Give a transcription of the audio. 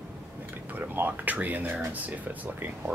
Maybe put a mock tree in there and see if it's looking